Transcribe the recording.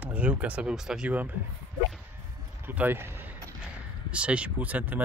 Żyłkę sobie ustawiłem tutaj 6,5 cm.